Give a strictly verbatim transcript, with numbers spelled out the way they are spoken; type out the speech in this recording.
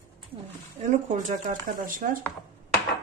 Evet, ılık olacak arkadaşlar.